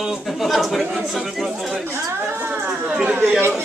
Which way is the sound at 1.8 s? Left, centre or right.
Right.